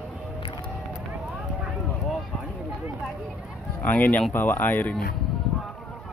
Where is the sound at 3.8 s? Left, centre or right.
Left.